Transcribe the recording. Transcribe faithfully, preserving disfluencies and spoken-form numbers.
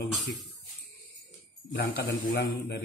Logistik berangkat dan pulang dari.